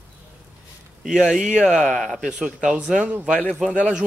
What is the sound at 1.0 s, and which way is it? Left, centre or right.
Speech, centre.